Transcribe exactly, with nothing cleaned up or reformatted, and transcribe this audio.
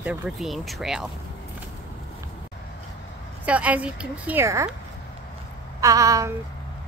The Ravine Trail. So as you can hear, um,